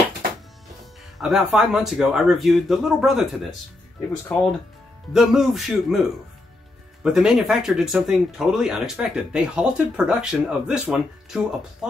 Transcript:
About 5 months ago, I reviewed the little brother to this. It was called the Move Shoot Move. But the manufacturer did something totally unexpected. They halted production of this one to apply.